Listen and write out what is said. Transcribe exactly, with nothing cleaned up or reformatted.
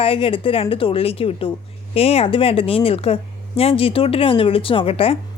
Bag എടുത്ത് രണ്ട് തോളിലേക്ക് വിട്ടു. ഏ, അത് വേണ്ട, നീ നിൽക്ക്, ഞാൻ ജിത്തൂട്ടിനെ ഒന്ന് വിളിച്ചു നോക്കട്ടെ.